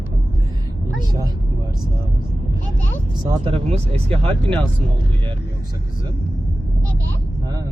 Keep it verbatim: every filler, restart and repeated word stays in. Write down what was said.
İnşaat var sağ olasın. Evet. Sağ tarafımız eski hal binasının olduğu yer mi yoksa kızım? Evet. Ha.